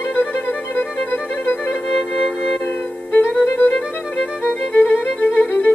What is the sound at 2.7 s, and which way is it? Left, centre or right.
Music, left.